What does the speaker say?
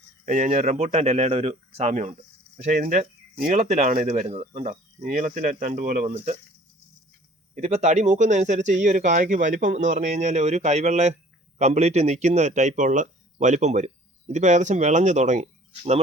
കഴിഞ്ഞ് കഴിഞ്ഞാൽ റംബൂട്ടാന്റെ ഇലയുടെ ഒരു സാമ്യമുണ്ട്. പക്ഷേ ഇതിന്റെ നീളത്തിലാണ് ഇത് വരുന്നത്. കണ്ടോ, നീളത്തിലെ തണ്ട് പോലെ വന്നിട്ട് ഇതിപ്പോൾ തടി മൂക്കുന്നതനുസരിച്ച് ഈ ഒരു കായ്ക്ക് വലിപ്പം എന്ന് പറഞ്ഞു കഴിഞ്ഞാൽ ഒരു കൈവെള്ള കംപ്ലീറ്റ് നിൽക്കുന്ന ടൈപ്പുള്ള വലിപ്പം വരും. ഇതിപ്പോൾ ഏകദേശം വിളഞ്ഞു തുടങ്ങി. നമ്മൾ.